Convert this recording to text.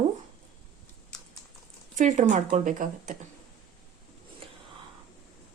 Filter ಮಾಡ್ಕೊಳ್ಬೇಕಾಗತ್ತೆ.